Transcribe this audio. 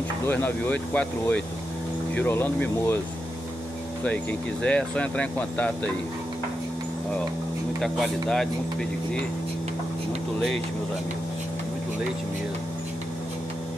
229848, Girolando Mimoso. Isso aí, quem quiser é só entrar em contato aí. Ó, muita qualidade, muito pedigree, muito leite, meus amigos. Muito leite mesmo.